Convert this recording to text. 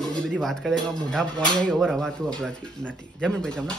બીજી બધી વાત કરે કે મોઢા પાણી આવી, હવે રવાતું આપણાથી નથી. જમીન ભાઈ તમને.